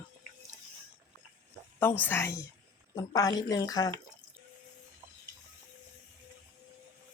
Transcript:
ต้องใส่ น้ำปลานิดนึงค่ะ